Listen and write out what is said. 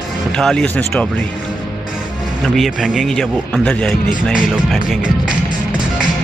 उठा ली उसने स्ट्रॉबेरी। अभी ये फेंकेंगी, जब वो अंदर जाएगी देखना ये लोग फेंकेंगे।